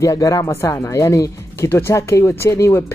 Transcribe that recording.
Vya gharama sana, yani kito chake iwe cheni iwe.